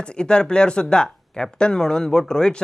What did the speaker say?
इतर प्लेअरसुद्धा कॅप्टन म्हणून बोट रोहित.